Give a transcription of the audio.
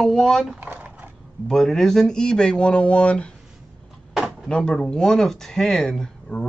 101, but it is an eBay 101. Numbered 1 of 10.